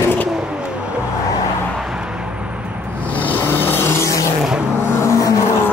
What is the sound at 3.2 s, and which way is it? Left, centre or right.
Vehicle, left.